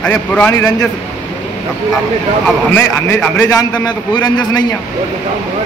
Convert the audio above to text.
अरे पुरानी रंजिश अब हमें हमरे जानते में तो कोई रंजिश नहीं है।